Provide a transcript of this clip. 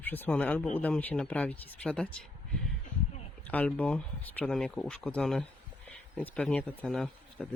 Przesłony albo uda mi się naprawić i sprzedać, albo sprzedam jako uszkodzony, więc pewnie ta cena wtedy.